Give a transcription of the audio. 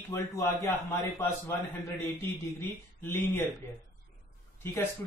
Equal to आ गया हमारे पास 180 degree linear pair. ठीक है।